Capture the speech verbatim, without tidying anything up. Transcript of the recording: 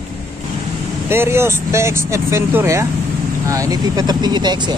Terios T X Adventure ya. Nah, ini tipe tertinggi T X ya.